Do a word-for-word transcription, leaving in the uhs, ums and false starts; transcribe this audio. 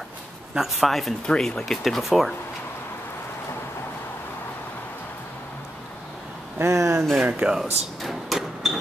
Not five and three like it did before. And there it goes.